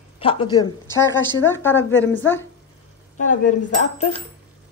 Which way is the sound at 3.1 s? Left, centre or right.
Left.